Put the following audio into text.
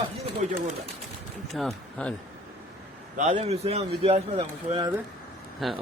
Bak yine koyacak orada. Tamam hadi. Daha demin Hüseyin abi video açmadan kuş oynadı. Ha.